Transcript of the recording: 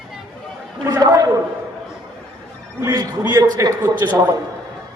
Police আমায় বলল, police ঘুরিয়ে থ্রেট করছে সবাই।